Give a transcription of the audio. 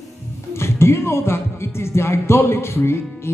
Do you know that it is the idolatry